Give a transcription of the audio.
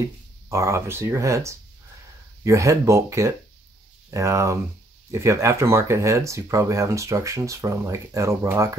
Are obviously your heads, your head bolt kit. If you have aftermarket heads, you probably have instructions from like Edelbrock